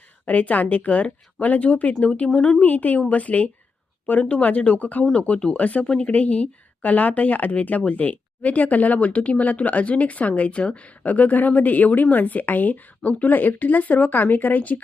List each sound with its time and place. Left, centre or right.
0.3 s speech: left
2.6 s speech: left